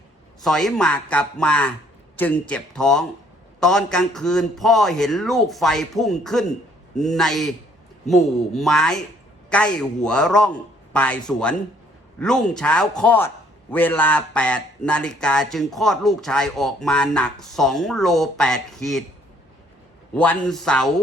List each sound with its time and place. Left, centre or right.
0.4 s a man's voice: centre
20.1 s a man's voice: centre